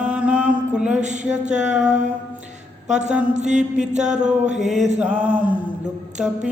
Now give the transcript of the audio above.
కులస్య చ పతంతి పితరో హేషాం.